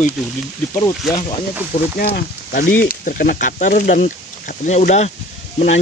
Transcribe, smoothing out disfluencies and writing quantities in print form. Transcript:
Itu di perut ya, soalnya tuh perutnya tadi terkena cutter dan cutternya udah.